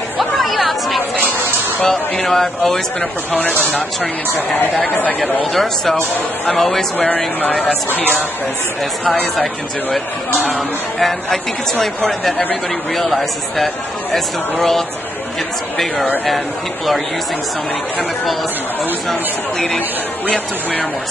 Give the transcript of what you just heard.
What brought you out tonight, Sway? Well, you know, I've always been a proponent of not turning into a handbag as I get older, so I'm always wearing my SPF as high as I can do it. And I think it's really important that everybody realizes that as the world gets bigger and people are using so many chemicals and ozone's depleting, we have to wear more